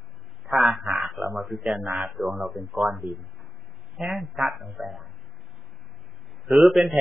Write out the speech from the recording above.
ถ้าหากเรามาพิจารณาตัวเราเป็นก้อนดิน แห้งชัดลงไป ถือเป็นแ